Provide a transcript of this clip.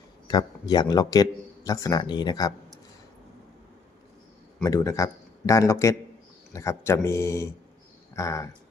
ครับอย่างล็อกเก็ตลักษณะนี้นะครับ มาดูนะครับด้านล็อกเก็ตนะครับจะมี